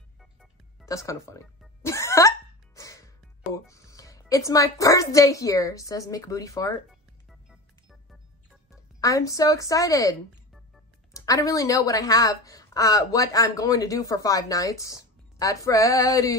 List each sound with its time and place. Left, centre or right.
0.2 s music: centre
3.6 s a woman's voice: centre
6.9 s music: centre
9.0 s a woman's voice: centre
11.1 s a woman's voice: centre